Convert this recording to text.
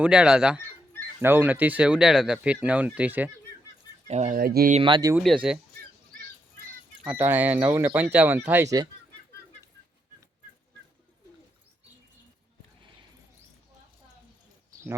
ઉડાડ્યા હતા, 9:30 ઉડાડ્યા હતા, ફીટ 9:30. હજી માદી ઉડે છે. અટાણે 9:55 થાય છે.